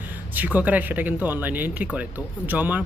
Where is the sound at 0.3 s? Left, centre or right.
Right.